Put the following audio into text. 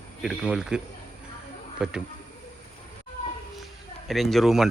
എടുക്കുന്നവർക്ക് പറ്റും. അതിന്റെ എഞ്ചിൻ റൂം.